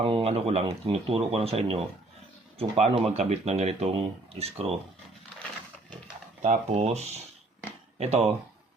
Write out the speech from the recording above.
Ang ano ko lang, tinuturo ko lang sa inyo kung paano magkabit ng ganitong screw. Tapos, ito,